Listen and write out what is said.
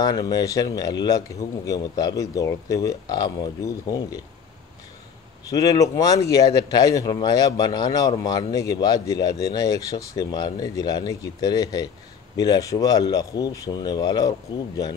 महशर में अल्लाह के हुक्म के मुताबिक दौड़ते हुए आ मौजूद होंगे। सूरह लुक़मान की आयत 28 में फरमाया, बनाना और मारने के बाद जला देना एक शख्स के मारने जलाने की तरह है। बिलाशुबा अल्लाह खूब सुनने वाला और खूब जानने।